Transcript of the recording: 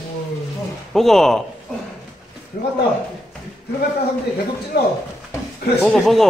보고. 들어갔다. 들어갔다, 성재 계속 찔러. 보고 보고.